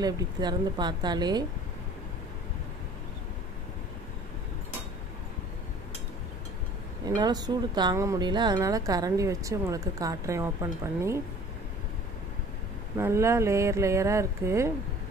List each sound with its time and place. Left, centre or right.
0.0 s speech: centre
7.2 s speech: centre
12.9 s speech: centre